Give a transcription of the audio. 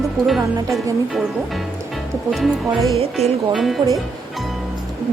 পুরো রান্নাটা আজকে আমি করব। তো প্রথমে কড়াইয়ে তেল গরম করে।